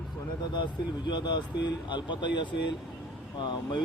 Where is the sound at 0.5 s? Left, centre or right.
Left.